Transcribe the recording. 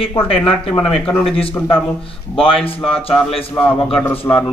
Equal to nRT మనం ఎక్కడ నుండి తీసుకుంటాము? Boyle's law, Charles law, Avogadro's law.